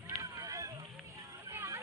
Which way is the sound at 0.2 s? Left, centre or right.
Right.